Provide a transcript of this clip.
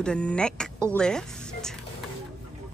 The neck lift.